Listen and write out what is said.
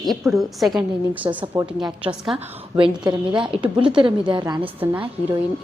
ఇప్పుడు సెకండ్ ఇన్నింగ్స్లో సపోర్టింగ్ యాక్ట్రెస్గా వెండి తెర మీద ఇటు బుల్లితెర మీద రాణిస్తున్న హీరోయిన్.